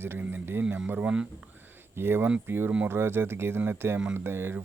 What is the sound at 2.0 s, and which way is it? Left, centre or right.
Speech, right.